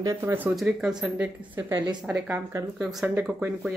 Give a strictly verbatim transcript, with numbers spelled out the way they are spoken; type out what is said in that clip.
तो मैं सोच रही कल संडे से पहले सारे काम कर लूँ, क्योंकि संडे को कोई ना कोई।